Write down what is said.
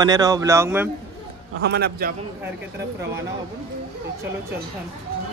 बने रहो ब्लॉग में। हमन अब जाबन घर के तरफ रवाना होबन, तो चलो चलथन।